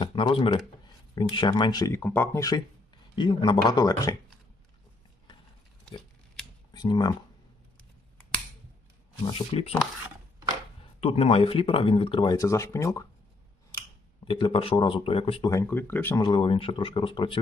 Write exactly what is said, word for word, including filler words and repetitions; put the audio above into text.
На розміри він ще менший і компактніший, і набагато легший. Знімемо нашу кліпсу. Тут немає фліпера, він відкривається за шпиньок. Як для першого разу, то якось тугенько відкрився, можливо, він ще трошки розпрацює.